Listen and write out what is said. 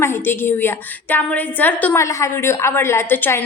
माहिती घेऊया. त्यामुळे जर तुम्हाला हा व्हिडिओ आवडला तर चॅनल.